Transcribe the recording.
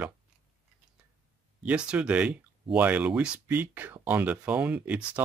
Yesterday, while we speak on the phone, it